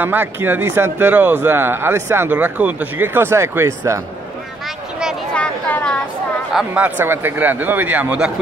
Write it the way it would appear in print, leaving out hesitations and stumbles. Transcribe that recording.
La macchina di Santa Rosa. Alessandro, raccontaci che cosa è questa? La macchina di Santa Rosa. Ammazza quanto è grande. Noi vediamo da qui.